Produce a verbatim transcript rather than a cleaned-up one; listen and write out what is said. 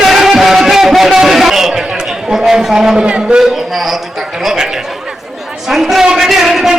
పెట్టండి. పూర్ణాహుతి సామాన్లు పెట్టండి. పూర్ణాహుతి తట్టలో పెట్టండి. సంత్రా ఒకటి, అరటిపండు.